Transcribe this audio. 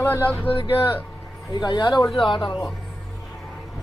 സ്ഥിതിക്ക് ഈ കയ്യാലെ ഒളിച്ച് താഴോട്ട് ഇറങ്ങുക.